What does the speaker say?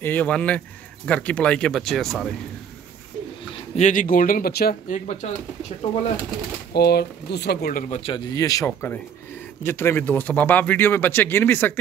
A1 है, घर की पलाई के बच्चे हैं सारे। ये जी गोल्डन बच्चा, एक बच्चा छिट्टों वाला है और दूसरा गोल्डन बच्चा जी। ये शौक करें जितने भी दोस्त बाबा, आप वीडियो में बच्चे गिन भी सकते।